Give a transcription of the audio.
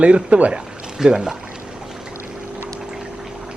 തളിർത്ത് വരാം. ഇത് കണ്ട.